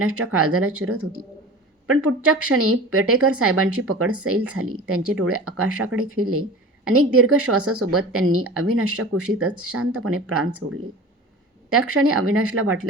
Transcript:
अविनाशच्या काळजाला चिरत होती. पण पुढच्या क्षणी पेटेकर साहेबांची पकड सैल झाली. त्यांचे डोळे आकाशाकडे खिळले आणि एक दीर्घ श्वासासोबत त्यांनी अविनाशच्या कुशीतच शांतपणे प्राण सोडले. त्या क्षणी अविनाशला वाटलं.